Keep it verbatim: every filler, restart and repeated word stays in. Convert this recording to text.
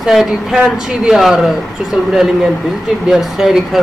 Site. You can see their social media link and visit their site. You can.